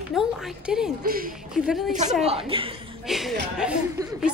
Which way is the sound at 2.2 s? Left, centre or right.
Centre.